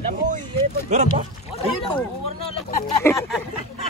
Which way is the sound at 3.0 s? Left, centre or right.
Centre.